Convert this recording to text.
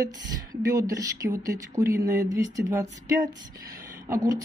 Бедрышки вот эти куриные 225. Огурцы.